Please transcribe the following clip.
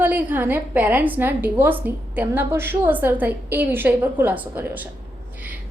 અલી ખાને પેરેન્ટ્સના ડિવોર્સની તેમના પર શું અસર થઈ એ વિષય પર ખુલાસો કર્યો છે.